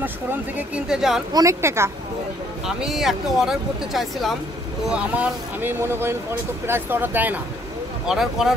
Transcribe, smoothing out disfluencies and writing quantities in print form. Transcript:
Showroom থেকে কিনতে যান অনেক টাকা। আমি একটা অর্ডার করতে চাইছিলাম, তো আমি মনে করেন পরে তো প্রাইস তো অর্ডার দেয় না, অর্ডার করার।